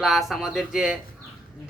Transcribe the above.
Plus আমাদের যে।